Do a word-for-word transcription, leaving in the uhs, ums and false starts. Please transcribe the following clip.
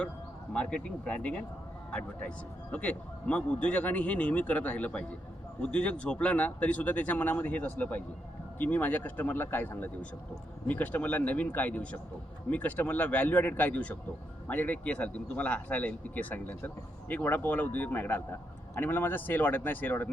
Marketing, branding and advertising, okay. मग उद्योजकांनी हे नेहमी करत राहिलं पाहिजे. उद्योजक झोपला ना तरीसुद्धा त्याच्या मनामध्ये हेच असलं पाहिजे की मी माझ्या कस्टमरला काय चांगलं देऊ शकतो, मी कस्टमरला नवीन काय देऊ शकतो, मी कस्टमरला व्हॅल्यू ॲडेड काय देऊ शकतो. माझ्याकडे एक केस आली, तुम्हाला हसायला येईल ती केस सांगितल्यानंतर. एक वडापाववाला उद्योजक माझ्याकडे आलता आणि मला माझा सेल वाढत नाही, सेल वाढत नाही.